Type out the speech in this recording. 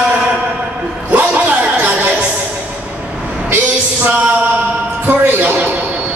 Wild card judges is from Korea.